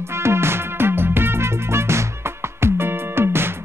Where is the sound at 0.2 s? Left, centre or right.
Right.